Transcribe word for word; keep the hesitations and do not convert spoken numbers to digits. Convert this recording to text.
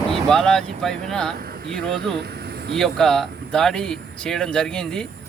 ఈ బాలాజీ పైన ఈరోజు ఈ యొక్క దాడి చేయడం జరిగింది.